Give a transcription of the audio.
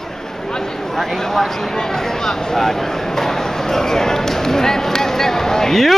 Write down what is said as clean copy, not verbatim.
Are ankle locks legal? You.